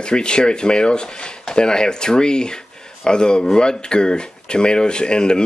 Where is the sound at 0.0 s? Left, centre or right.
Left.